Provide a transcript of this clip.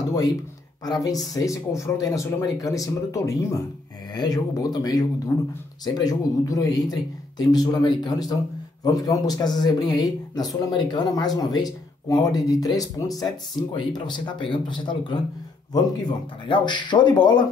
Aí para vencer esse confronto aí na Sul-Americana em cima do Tolima. É, jogo bom também, jogo duro. Sempre é jogo duro aí entre times sul-americanos. Então, vamos buscar essa zebrinha aí na Sul-Americana mais uma vez, com a ordem de 3,75 aí para você tá pegando, para você tá lucrando. Vamos que vamos, tá legal? Show de bola!